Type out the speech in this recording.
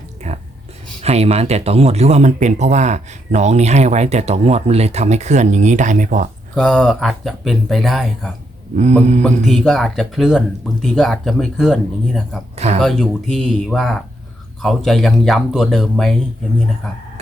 ครับ ให้มาตั้งแต่ต่องวดหรือว่ามันเป็นเพราะว่าน้องนี่ให้ไว้แต่ต่องวดมันเลยทำให้เคลื่อนอย่างนี้ได้ไหมพ่อ ก็อาจจะเป็นไปได้ครับ บางทีก็อาจจะเคลื่อน บางทีก็อาจจะไม่เคลื่อนอย่างนี้นะครับ ครับ ก็อยู่ที่ว่าเขาจะยังย้ำตัวเดิมไหมอย่างนี้นะครับ